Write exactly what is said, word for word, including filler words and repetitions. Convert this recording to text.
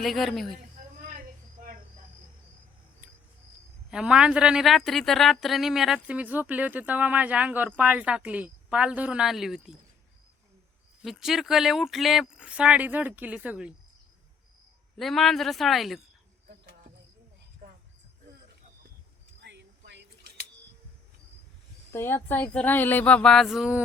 लय गरमी होईल. या मांजराने रात्री तर रात्र निम्या रात्री मी झोपले होते तेव्हा माझ्या अंगावर पाल टाकली, पाल धरून आणली होती. मी चिरकले, उठले, साडी धडकिली सगळी. लय मांजरं सळायलेत. तर याचायचं राहिलंय बाबा अजून.